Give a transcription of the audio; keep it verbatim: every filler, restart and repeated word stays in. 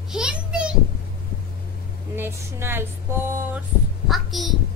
Hindi. National sports? Hockey.